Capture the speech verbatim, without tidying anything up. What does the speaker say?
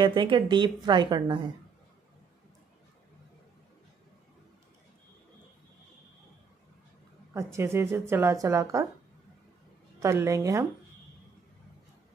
कहते हैं कि डीप फ्राई करना है। अच्छे से इसे चला चला कर तल लेंगे हम।